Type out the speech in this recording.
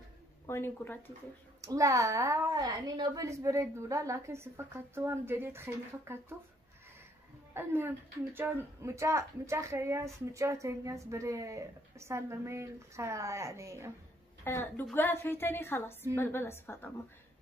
Waan gurraattii ta'eef. Laa, يعني نوبلس bareedduudha, laakiin si fakkaattu waan jedheet keenya fakkaattuuf. المهم mucaa keenyaas mucaa teenyaas baree isaan lameen يعني Dhugaa feetanii خلاص balbala sifaxama.